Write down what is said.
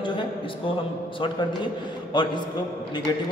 जो है इसको हम शॉर्ट कर दिए और इसको नेगेटिव।